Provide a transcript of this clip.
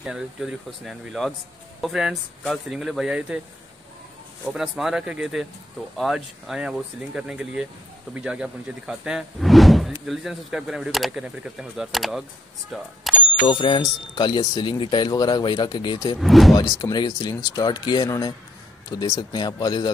Channel Chaudhary Husnain vlogs. तो friends, कल ceiling वाले भाई आए थे, वो अपना सामान रख के गए थे, तो आज आए हैं वो सीलिंग करने के लिए। तो भी जाके आपको नीचे दिखाते हैं। जल्दी चैनल सब्सक्राइब करें, वीडियो को लाइक करें, फिर करते हैं मज़ेदार सा व्लॉग स्टार्ट। तो फ्रेंड्स, कल ये सीलिंग की टाइल वगैरह वही रख के गए थे, तो आज इस कमरे की सीलिंग स्टार्ट की है इन्होंने। तो देख सकते हैं आप आधे।